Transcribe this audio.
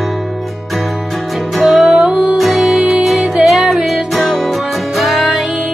And holy, there is no one like.